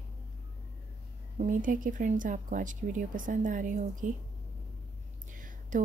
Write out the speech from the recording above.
उम्मीद है कि फ्रेंड्स आपको आज की वीडियो पसंद आ रही होगी। तो।